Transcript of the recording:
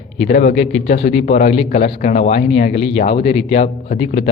ಇದರ ಬಗ್ಗೆ ಕಿಚ್ಚ ಸುದೀಪ್ ಅವರಾಗಲಿ, ಕಲರ್ಸ್ ಕನ್ನಡ ವಾಹಿನಿಯಾಗಲಿ ಯಾವುದೇ ರೀತಿಯ ಅಧಿಕೃತ.